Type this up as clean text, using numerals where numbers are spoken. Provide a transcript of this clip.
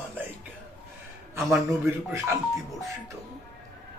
আলাইকা, আমার নবীর উপর শান্তি বর্ষিত হোক।